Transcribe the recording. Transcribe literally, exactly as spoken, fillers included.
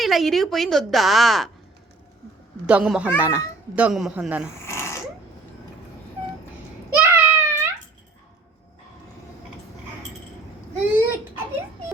ఇలా ఇరిగిపోయింది వద్దా? దొంగ మొహం దానా, దొంగ మొహం దానా. Look at this.